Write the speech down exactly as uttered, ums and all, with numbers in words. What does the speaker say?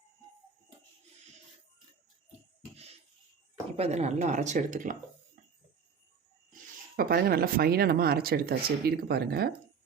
இப்போ அதை நல்லா அரைச்சி எடுத்துக்கலாம். இப்போ பாருங்கள், நல்லா ஃபைனாக நம்ம அரைச்சி எடுத்தாச்சு. எப்படி இருக்குது பாருங்கள்.